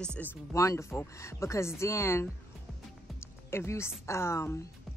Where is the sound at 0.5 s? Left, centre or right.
Left.